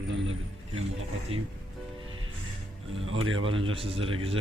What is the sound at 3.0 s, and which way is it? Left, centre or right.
Speech, right.